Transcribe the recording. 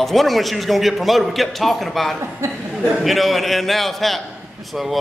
I was wondering when she was going to get promoted. We kept talking about it, you know, and now it's happened. So.